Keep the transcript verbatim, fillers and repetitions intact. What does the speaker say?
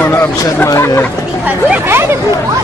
Want to upset my uh,